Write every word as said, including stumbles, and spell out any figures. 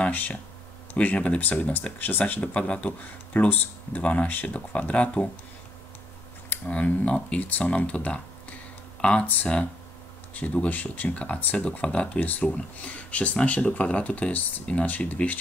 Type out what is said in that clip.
Później będę pisał jednostek. szesnaście do kwadratu plus dwanaście do kwadratu. No i co nam to da? A C, czyli długość odcinka A C do kwadratu jest równa. szesnaście do kwadratu to jest inaczej dwieście.